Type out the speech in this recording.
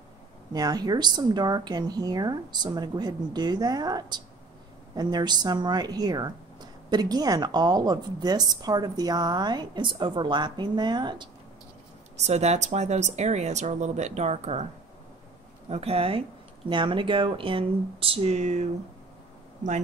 Now here's some dark in here, so I'm going to go ahead and do that. And there's some right here. But again, all of this part of the eye is overlapping that. So that's why those areas are a little bit darker. Okay, now I'm going to go into my